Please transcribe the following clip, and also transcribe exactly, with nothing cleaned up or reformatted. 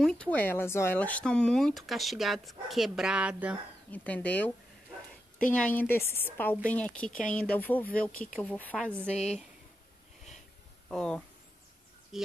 Muito elas, ó, elas estão muito castigadas, quebrada, entendeu? Tem ainda esses pau bem aqui que ainda eu vou ver o que que eu vou fazer. Ó. E